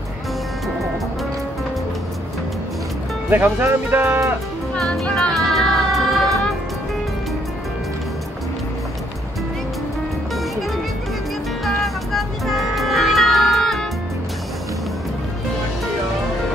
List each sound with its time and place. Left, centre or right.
3.3 s speech: right
4.7 s music: centre
5.0 s music: centre
5.3 s music: centre
11.6 s music: centre